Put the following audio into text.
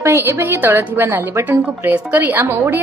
ପାଇଁ ଏବେ ହିଁ ତଳେ ଥିବା ନାଲି ବଟନକୁ ପ୍ରେସ୍ କରି ଆମ ଓଡ଼ିଆ।